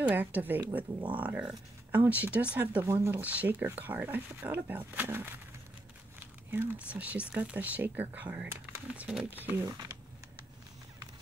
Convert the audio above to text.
Activate with water. Oh, and she does have the one little shaker card. I forgot about that. Yeah, so she's got the shaker card. That's really cute.